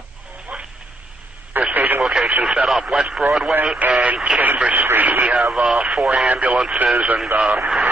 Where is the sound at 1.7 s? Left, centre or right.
Right.